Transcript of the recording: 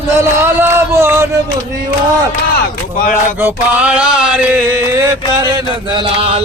लाला Mohan मुरलीवाला, Gopala Gopala रे प्यारे Nandlala.